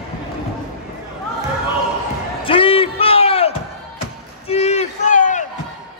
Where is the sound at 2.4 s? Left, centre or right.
Centre.